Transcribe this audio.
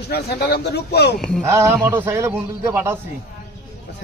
সেন্টারে তো ঢুকবো। হ্যাঁ হ্যাঁ, মোটর সাইকেলে বন্ধু দিতে পাঠাচ্ছি।